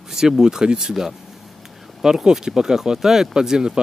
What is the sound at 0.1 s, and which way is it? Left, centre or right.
Speech, centre.